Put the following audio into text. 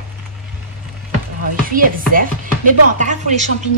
هاي شوية بزاف، mais bon تعرفوا les champignons.